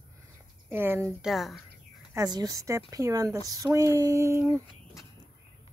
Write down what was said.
And as you step here on the swing,